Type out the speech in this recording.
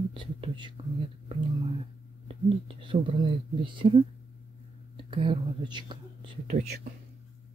Цветочком, я так понимаю. Вот видите, собранная из бисера. Такая розочка, цветочек.